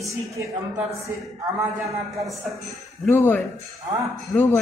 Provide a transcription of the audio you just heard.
इसी के अंदर से आना जाना कर सके। Blue boy. हाँ। Blue boy.